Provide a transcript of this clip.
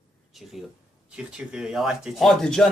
Çıkıyor. Çıkıyor yavaşça çık. Hadi canım.